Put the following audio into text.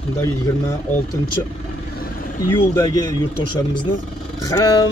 Kundagi 26 iyuldagi yurtdoshlarimizni.